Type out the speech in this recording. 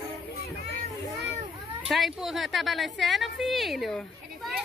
Tá empurrando, tá balançando, filho?